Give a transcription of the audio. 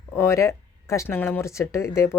ഓരോ കഷ്ണങ്ങൾ മുറിച്ചിട്ട് ഇതേപോലെ.